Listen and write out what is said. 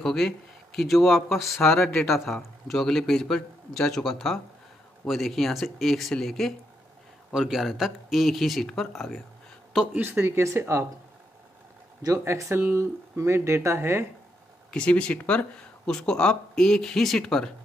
देखोगे कि जो आपका सारा डेटा था जो अगले पेज पर जा चुका था वो देखिए यहाँ से 1 से लेके और 11 तक एक ही शीट पर आ गया। तो इस तरीके से आप जो एक्सेल में डेटा है किसी भी शीट पर उसको आप एक ही शीट पर।